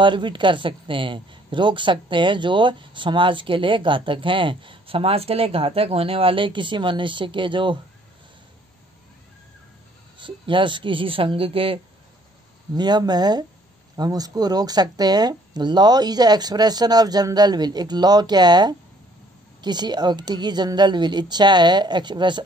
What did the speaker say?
Forbid कर सकते हैं, रोक सकते हैं जो समाज के लिए घातक हैं। समाज के लिए घातक होने वाले किसी मनुष्य के जो या किसी संघ के नियम है, हम उसको रोक सकते हैं। Law is a expression of general will. एक लॉ क्या है? किसी व्यक्ति की जनरल will, इच्छा है, एक्सप्रेस।